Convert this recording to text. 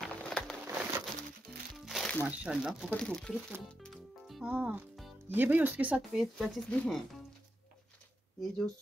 माशाल्लाह बहुत ही खूबसूरत कलर। हाँ ये भाई उसके साथ पैचेस भी हैं, ये जो।